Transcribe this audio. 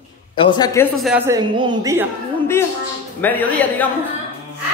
O sea que esto se hace en un día, mediodía, digamos.